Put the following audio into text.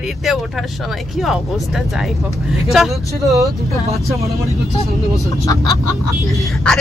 গাড়িতে ওঠার সময় কি অবস্থা, যাই হোক। হচ্ছিল দুটো বাচ্চা মারামারি করছে সামনে বসাচ্ছে। আরে।